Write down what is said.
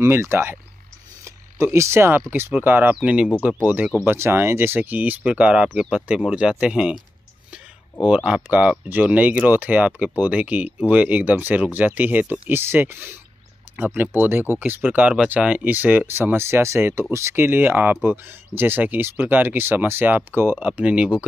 मिलता है। तो इससे आप किस प्रकार अपने नींबू के पौधे को बचाएं, जैसे कि इस प्रकार आपके पत्ते मुड़ जाते हैं और आपका जो नई ग्रोथ है आपके पौधे की वह एकदम से रुक जाती है। तो इससे अपने पौधे को किस प्रकार बचाएं इस समस्या से, तो उसके लिए आप जैसा कि इस प्रकार की समस्या आपको अपने नींबू के।